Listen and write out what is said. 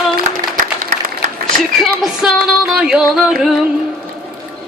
Çıkamazsan ona yanarım.